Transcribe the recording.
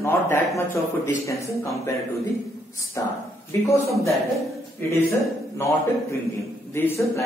Not that much of a distance compared to the star. Because of that, it is not twinkling. This